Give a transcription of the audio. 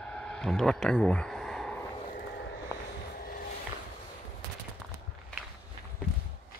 Undrar vart den går.